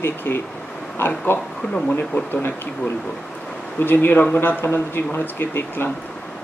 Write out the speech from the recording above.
দেখে আর কখনো মনে পড়তো না কি বলবো। পূজনীয় রঙ্গনাথানন্দজি মহারাজকে দেখলাম।